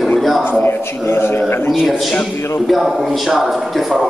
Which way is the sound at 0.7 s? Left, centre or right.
Left.